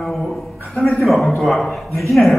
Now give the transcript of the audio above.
を固めては本当はできない。